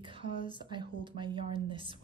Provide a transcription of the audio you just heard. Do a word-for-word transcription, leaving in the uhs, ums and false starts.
Because I hold my yarn this